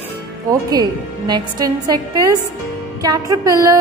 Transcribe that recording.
Okay, next insect is caterpillar.